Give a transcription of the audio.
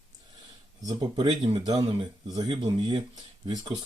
За попередніми даними, загиблим є військовослужбовець.